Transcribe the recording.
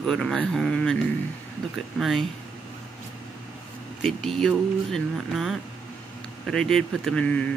Go to my home and look at my videos and whatnot. But I did put them in.